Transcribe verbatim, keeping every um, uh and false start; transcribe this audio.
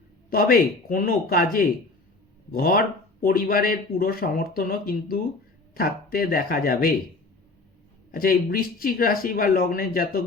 তবে কোনো কাজে ঘর পরিবারের পুরো সমর্থনও কিন্তু থাকতে দেখা যাবে। আচ্ছা, এই বৃশ্চিক রাশি বা লগ্নের জাতক।